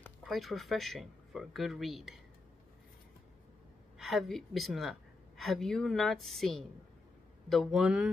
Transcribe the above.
Quite refreshing for a good read. Have you, Bismillah, have you not seen the one